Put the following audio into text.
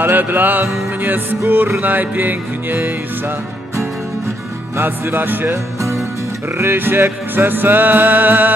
Ale dla mnie z gór najpiękniejsza nazywa się Rysiek Krzeszewski.